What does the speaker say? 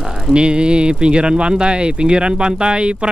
Nah, ini pinggiran pantai.